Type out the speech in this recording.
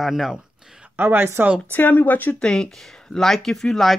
I know. All right, so tell me what you think. Like if you like.